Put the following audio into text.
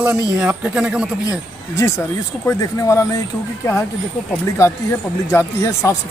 नहीं है, आपके कहने का मतलब ये है? जी सर, इसको कोई देखने वाला नहीं, क्योंकि क्या है कि देखो पब्लिक आती है, पब्लिक जाती है, साफ।